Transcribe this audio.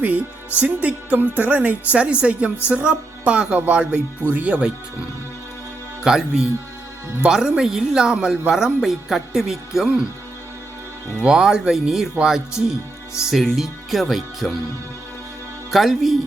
சிந்திக்கும் திறனை சரி செய்யும், சிறப்பாக வாழ்வை புரிய வைக்கும். கல்வி வறுமை இல்லாமல் வரம்பை கட்டுவிக்கும், வாழ்வை நீர் பாய்ச்சி செழிக்க வைக்கும். கல்வி.